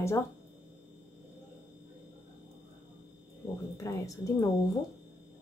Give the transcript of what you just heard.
Ó. Vou vir pra essa de novo.